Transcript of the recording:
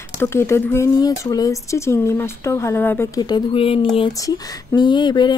তো কেটে ধুয়ে নিয়ে চলে এসেছি। চিংড়ি মাছটাও ভালোভাবে কেটে ধুয়ে নিয়েছি। নিয়ে এবারে